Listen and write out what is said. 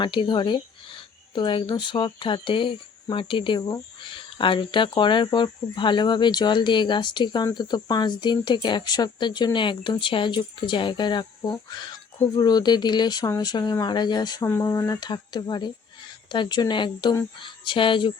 মাটি ধরে, তো একদম সফট হাতে মাটি দেব। আর এটা করার পর খুব ভালোভাবে জল দিয়ে গাছটিকে অন্তত 5 দিন থেকে এক সপ্তাহের জন্য একদম ছায়াযুক্ত জায়গায় রাখবো। খুব রোদে দিলে সঙ্গে সঙ্গে মারা যাওয়ার সম্ভাবনা থাকতে পারে, তার জন্য একদম ছায়াযুক্ত।